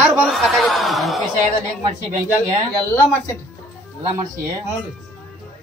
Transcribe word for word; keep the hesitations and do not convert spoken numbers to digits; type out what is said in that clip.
ಯಾರು ಬಂದ್ರೆ ಸಾಕಾಗೈತಿ. N P C ಐದ ಲಿಂಕ್ ಮಾಡಿಸಿ ಬ್ಯಾಂಕಿಗೆ. ಎಲ್ಲ ಮಾಡ್ಸೇನ್ರಿ. ಎಲ್ಲ ಮಾಡಿಸಿ. ಹ್ಞೂ ರೀ.